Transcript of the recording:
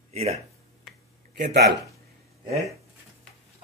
Mira, ¿qué tal? ¿Eh?